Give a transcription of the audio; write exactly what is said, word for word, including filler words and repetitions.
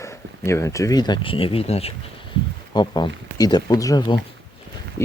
Nie wiem, czy widać, czy nie widać. Opa, idę po drzewo.